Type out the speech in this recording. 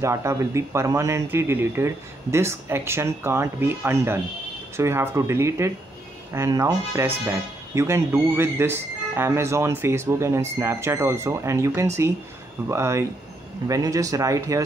Data will be permanently deleted. This action can't be undone. So you have to delete it and now press back. You can do with this Amazon, Facebook and in Snapchat also. And you can see when you just write here.